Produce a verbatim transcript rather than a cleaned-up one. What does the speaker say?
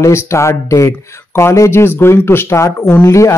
Start date. College is going to start only.